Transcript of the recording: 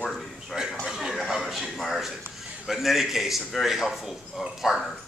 Board meetings, right? How much he admires it. But in any case, a very helpful partner.